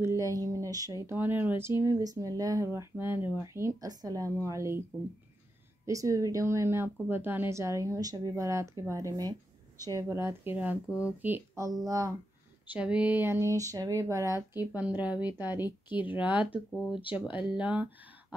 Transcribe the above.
बिल्लाहि मिनश्शैतानिर्रजीम। बिस्मिल्लाहिर्रहमानिर्रहीम। अस्सलामु अलैकुम। इस वीडियो में मैं आपको बताने जा रही हूँ शब बारात के बारे में। शब बारात की रात को कि अल्लाह शब यानी शब बारात की 15वीं तारीख की रात को जब अल्लाह।